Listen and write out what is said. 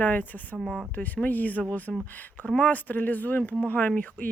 Сама. Тобто ми їй завозимо корма, стерилізуємо, допомагаємо їх.